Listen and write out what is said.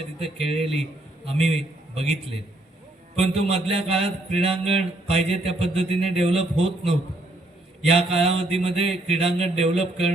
तिथं खेळलेली आम्ही बघितले. परंतु मधल्या काळात क्रीडांगण पाहिजे त्या पद्धतीने डेव्हलप होत नव्हतं. या कालावधीमध्ये क्रीडांगण डेव्हलप.